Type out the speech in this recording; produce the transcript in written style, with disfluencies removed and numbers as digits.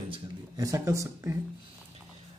कर दिया, ऐसा कर सकते हैं।